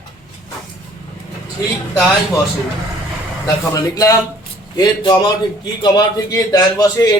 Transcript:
ঠিক তাই বসে। দেখো, আমরা লিখলাম এর কমা উঠে কি, কমা উঠে গিয়ে ড্যাশ বসে।